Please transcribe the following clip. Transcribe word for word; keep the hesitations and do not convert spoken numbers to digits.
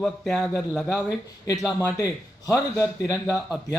ત્યાં આગળ લગાવે એટલા માટે હર ઘર તિરંગા અભિયાન.